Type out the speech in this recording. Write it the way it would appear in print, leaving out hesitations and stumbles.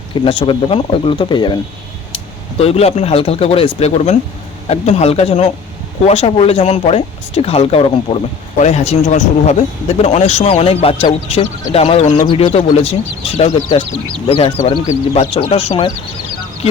কীটনাশকের দোকান, ওইগুলো তো পেয়ে যাবেন। তো ওইগুলো আপনার হালকা হালকা করে স্প্রে করবেন, একদম হালকা, যেন কুয়াশা পড়লে যেমন পড়ে ঠিক হালকা ওরকম পড়বে। পরে হ্যাচিং যখন শুরু হবে দেখবেন অনেক সময় অনেক বাচ্চা উঠছে, এটা আমার অন্য ভিডিওতেও বলেছি, সেটাও দেখে আসতে পারেন। কিন্তু বাচ্চা ওঠার সময় কী